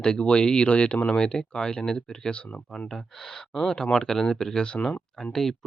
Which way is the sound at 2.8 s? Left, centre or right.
Centre.